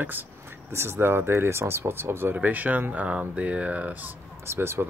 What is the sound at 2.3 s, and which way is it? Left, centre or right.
Speech, right.